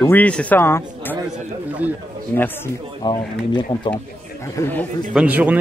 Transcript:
Oui, c'est ça, hein. Ouais, ça fait plaisir. Merci. Ah, on est bien content. Bonne journée.